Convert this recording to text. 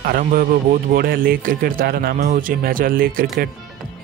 ଆରମ୍ଭ ହେବ ବହୁତ ବଢ଼ିଆ ଲିଗ୍ କ୍ରିକେଟ, ତାର ନାମ ହେଉଛି major league cricket.